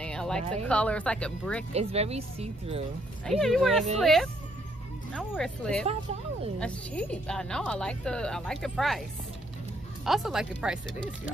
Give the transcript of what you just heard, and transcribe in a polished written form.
I like the color. It's like a brick. It's very see-through. Yeah, you wear a slip. I wear a slip. It's $5. That's cheap. I know. I like the price. I also like the price of this, y'all.